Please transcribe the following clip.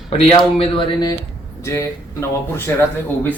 पण या उमेदवारीने जे नवापूर शहरातले ओबीसी.